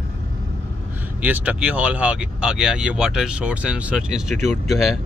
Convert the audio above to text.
ये स्टकी हॉल आ गया, ये water resource and research institute जो है।